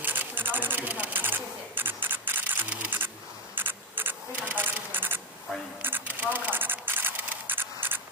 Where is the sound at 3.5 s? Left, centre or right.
Right.